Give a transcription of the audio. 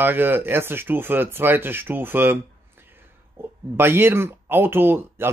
Erste Stufe, zweite Stufe. Bei jedem Auto,